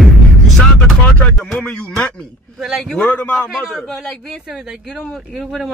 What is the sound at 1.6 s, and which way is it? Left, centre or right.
Speech, centre.